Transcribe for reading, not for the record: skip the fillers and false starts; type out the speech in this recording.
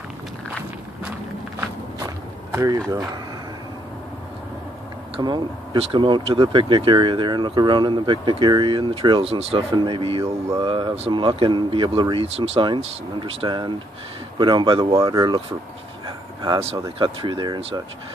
There you go. Come out. Just come out to the picnic area there and look around in the picnic area and the trails and stuff, and maybe you'll have some luck and be able to read some signs and understand. Go down by the water, look for paths, how they cut through there and such.